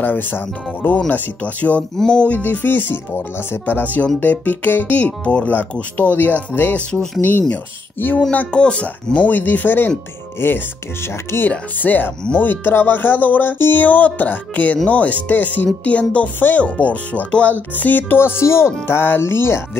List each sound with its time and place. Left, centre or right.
0.0 s speech: left
2.0 s music: centre
2.2 s speech: left
5.9 s speech: left
8.5 s speech: left
8.8 s speech: left
10.4 s speech: left
11.8 s speech: left
13.8 s speech: left
18.4 s speech: left
18.9 s speech: left